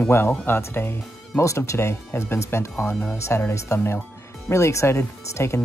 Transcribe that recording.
Well, today, most of today has been spent on Saturday's thumbnail. I'm really excited. It's taken